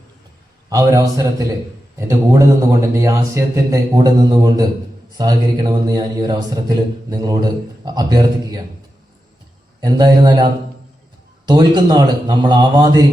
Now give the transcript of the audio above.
ആ ഒരു അവസരത്തിൽ എന്റെ കൂടെ നിന്നുകൊണ്ട്, എന്റെ ഈ ആശയത്തിന്റെ കൂടെ നിന്നുകൊണ്ട് സഹകരിക്കണമെന്ന് ഞാൻ ഈ ഒരു അവസരത്തിൽ നിങ്ങളോട് അഭ്യർത്ഥിക്കുകയാണ്. എന്തായിരുന്നാലും ആ തോൽക്കുന്ന ആള് നമ്മളാവാതിരിക്കാൻ.